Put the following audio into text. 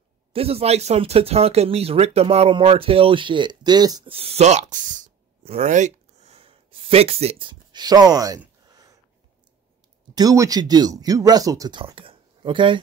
This is like some Tatanka meets Rick the Model Martel shit. This sucks. All right? Fix it. Shawn, do what you do. You wrestle Tatanka. Okay?